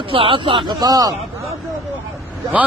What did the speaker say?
اطلع اطلع قطار.